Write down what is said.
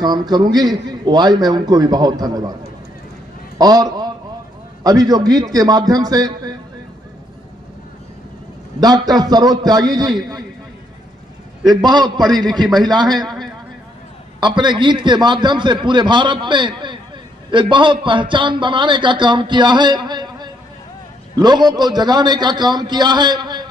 काम करूंगी। वो आई, मैं उनको भी बहुत धन्यवाद। और अभी जो गीत के माध्यम से डॉक्टर सरोज त्यागी जी एक बहुत पढ़ी लिखी महिला हैं, अपने गीत के माध्यम से पूरे भारत में एक बहुत पहचान बनाने का काम किया है, लोगों को जगाने का काम किया है।